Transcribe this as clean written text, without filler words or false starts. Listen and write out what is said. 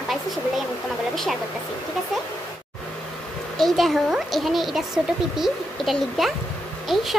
পাইছি সেগুলোই আমি তোমাগুলোকে শেয়ার করতেছি, ঠিক আছে? এই দেখো, এখানে এটা ছোট পিপি, এটা লিখবা এই।